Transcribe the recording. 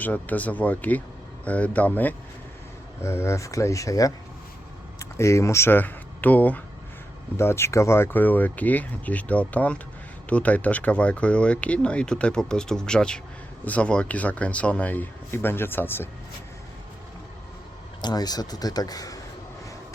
Że te zaworki damy, wklei się je i muszę tu dać kawałek rurki gdzieś dotąd, tutaj też kawałek rurki, no i tutaj po prostu wgrzać zaworki zakręcone i będzie cacy. No i sobie tutaj tak.